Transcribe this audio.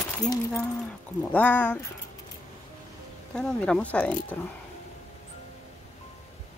Tienda, acomodar. Pero nos miramos adentro.